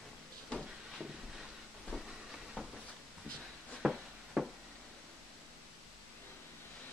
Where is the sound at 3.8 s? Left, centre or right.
Centre.